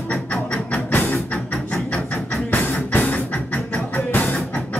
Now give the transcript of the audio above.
On her neck, she has a cream in her hair.